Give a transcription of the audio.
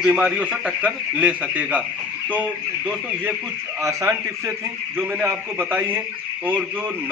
बीमारियों से टक्कर ले सकेगा। तो दोस्तों ये कुछ आसान टिप्सें थी जो मैंने आपको बताई हैं और जो।